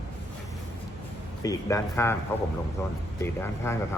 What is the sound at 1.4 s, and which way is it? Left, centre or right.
Speech, centre.